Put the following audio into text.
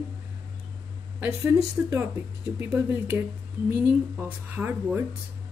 I finish the topic, you people will get meaning of hard words.